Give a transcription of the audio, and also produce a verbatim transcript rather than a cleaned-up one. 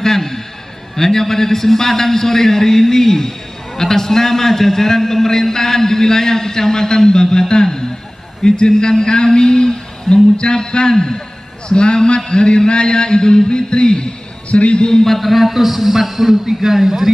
Hanya pada kesempatan sore hari ini, atas nama jajaran pemerintahan di wilayah Kecamatan Babadan, izinkan kami mengucapkan selamat Hari Raya Idul Fitri seribu empat ratus empat puluh tiga Hijriah.